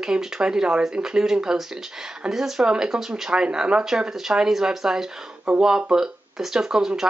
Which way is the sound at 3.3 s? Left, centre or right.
Right.